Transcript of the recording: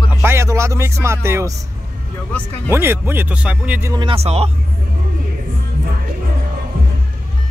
Rapaz, é do lado do Mix Mateus. Bonito, bonito. O som é bonito de iluminação, ó.